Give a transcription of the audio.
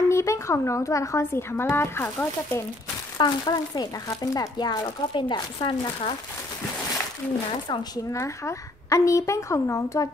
อันนี้เป็นของน้องจังหวัดนครศรีธรรมราชค่ะ ก็จะเป็นปังฝรั่งเศสนะคะ เป็นแบบยาวแล้วก็เป็นแบบสั้นนะคะ นี่นะ2ชิ้นนะคะ อันนี้เป็นของน้องจังหวัด